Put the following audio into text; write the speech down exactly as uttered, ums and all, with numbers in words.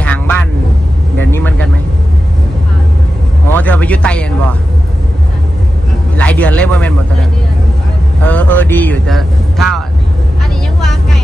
ห่างบ้านแบบนี้เหมือนกันไหม อ๋อเธอไปอยุไตเอ็นบ่ หลายเดือนเลยบ่แม่นบ่ตอนนั้น เออเออดีอยู่แต่ถ้า อันนี้ยังว่าไก่